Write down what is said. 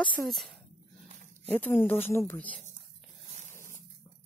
Этого не должно быть.